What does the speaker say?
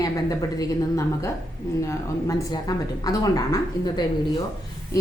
ബന്ധപ്പെട്ടിരിക്കുന്നത് നമുക്ക് മനസ്സിലാക്കാൻ പറ്റും. അതുകൊണ്ടാണ് ഇന്നത്തെ വീഡിയോ.